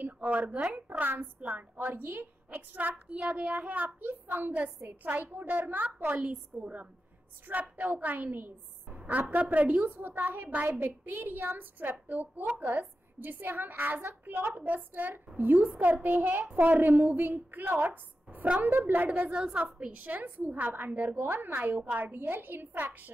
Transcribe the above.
In organ transplant. और ये extract किया गया है आपकी फंगस से, ट्राइकोडर्मा पॉलीस्पोरम। Streptokinase आपका प्रोड्यूस होता है बाय बैक्टीरियम स्ट्रेप्टोकोकस, जिसे हम as a clot buster use करते हैं for removing clots from the blood vessels of patients who have undergone myocardial infarction.